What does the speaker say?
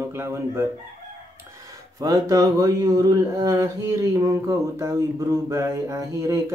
Kelawan ba. Fataghayyurul akhiri mongko utawi berubah akhire.